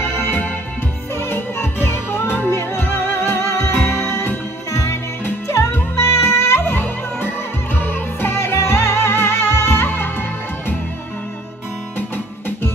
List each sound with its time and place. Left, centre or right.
0.0 s music: left